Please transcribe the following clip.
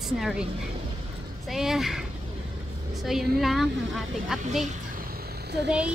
Na rin. So, yeah. So, yun lang ang ating update today.